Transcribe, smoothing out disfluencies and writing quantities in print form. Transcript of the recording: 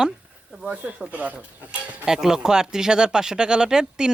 বয়সে 17-18। 1,38,500 টাকা লটের 3।